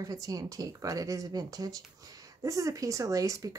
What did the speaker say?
If it's antique, but it is vintage. This is a piece of lace because